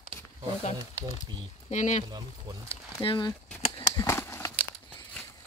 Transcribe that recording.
เพราะว่าโป่งปีก เนี่ย เพิ่นว่ามีขน เนี่ยมา